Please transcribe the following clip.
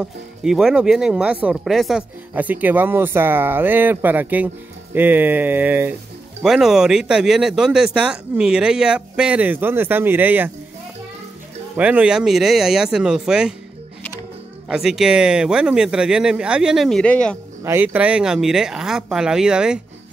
Y bueno, vienen más sorpresas, así que vamos a ver para quién. Bueno, ahorita viene, ¿dónde está Mireya Pérez? ¿Dónde está Mireya? Bueno, ya Mireya ya se nos fue. Así que, bueno, mientras viene, ah, viene Mireya. Ahí traen a Mireya. Ah, para la vida, ve.